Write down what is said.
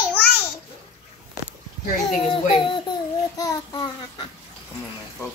Everything is way. Come on, man. Focus.